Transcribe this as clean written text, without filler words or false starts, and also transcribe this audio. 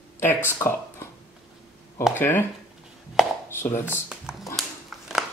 Xcup. Okay, so let's